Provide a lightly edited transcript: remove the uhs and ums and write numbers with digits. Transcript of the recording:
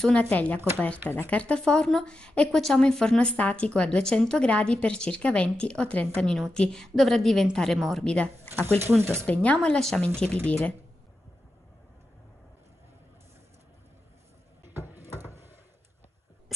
Su una teglia coperta da carta forno e cuociamo in forno statico a 200 gradi per circa 20 o 30 minuti. Dovrà diventare morbida. A quel punto spegniamo e lasciamo intiepidire.